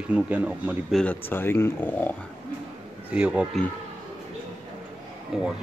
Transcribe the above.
Ich nur gerne auch mal die Bilder zeigen. Oh, Seerobben. Oh,